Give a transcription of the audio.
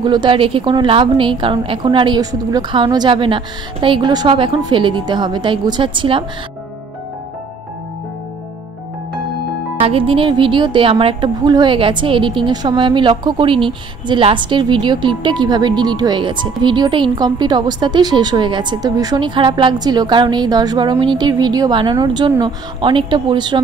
এগুলো তো আর রেখে কোনো লাভ নেই, কারণ এখন আর এই ওষুধগুলো খাওয়ানো যাবে না, তাই এগুলো সব এখন ফেলে দিতে হবে, তাই গুছাচ্ছিলাম। আগের দিনের ভিডিওতে আমার একটা ভুল হয়ে গেছে, এডিটিংয়ের সময় আমি লক্ষ্য করিনি যে লাস্টের ভিডিও ক্লিপটা কিভাবে ডিলিট হয়ে গেছে। ভিডিওটা ইনকমপ্লিট অবস্থাতেই শেষ হয়ে গেছে। তো ভীষণই খারাপ লাগছিল, কারণ এই 10-12 মিনিটের ভিডিও বানানোর জন্য অনেকটা পরিশ্রম।